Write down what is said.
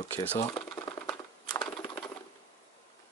이렇게 해서.